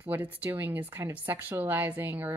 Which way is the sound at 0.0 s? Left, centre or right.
Right.